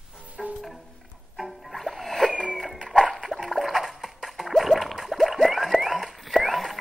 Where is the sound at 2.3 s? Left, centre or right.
Right.